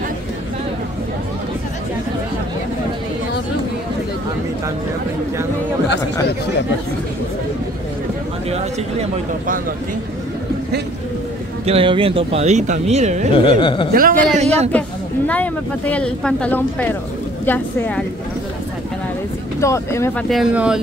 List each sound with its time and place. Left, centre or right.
11.6 s speech: right
13.3 s speech: centre
13.9 s speech: right
14.7 s speech: centre
19.6 s speech: centre
20.2 s speech: centre